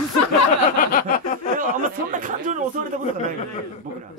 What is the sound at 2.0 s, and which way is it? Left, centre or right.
Speech, right.